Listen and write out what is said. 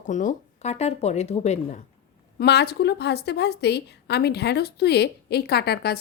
কখনো কাটার পরে ধোবেন না। মাছগুলো ভাজতে ভাজতেই আমি ঢ্যাঁড়স ধুয়ে এই কাটার কাজ।